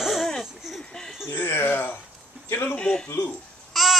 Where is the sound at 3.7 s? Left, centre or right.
Centre.